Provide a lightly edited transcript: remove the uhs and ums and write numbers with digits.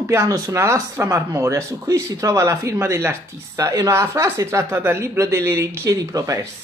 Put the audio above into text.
Piano su una lastra marmorea su cui si trova la firma dell'artista e una frase tratta dal libro delle Elegie di Properzio.